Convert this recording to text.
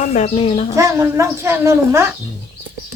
แบบนี้นะคะ แช่งมันน้องแช่งเนาะลุงนะ